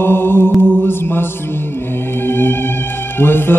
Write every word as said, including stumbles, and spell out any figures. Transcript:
Must remain with the